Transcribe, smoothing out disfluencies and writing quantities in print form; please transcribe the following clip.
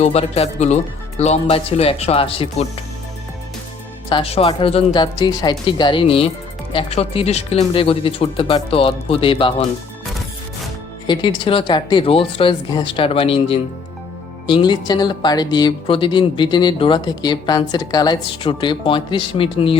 ওভারক্রাফটগুলো লম্বায় ছিল 180 ফুট। 418 জন যাত্রী 60টি গাড়ি নিয়ে 130 কিলোমিটার গতিতে ছুটতে পারত অদ্ভুত এই বাহন। এটির ছিল 4টি Rolls Royce gas turbine engine. English Channel পাড়ি দিয়ে প্রতিদিন ব্রিটেনের ডোরা থেকে ফ্রান্সের কালাইস রুটে 35 মিনিট।